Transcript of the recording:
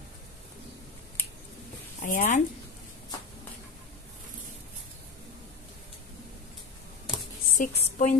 Ayan. 6.